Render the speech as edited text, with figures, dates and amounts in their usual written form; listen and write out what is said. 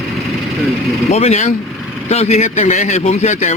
บ่เป็นหยัง เจ้าสิเฮ็ดจังไดให้ผมเชื่อใจ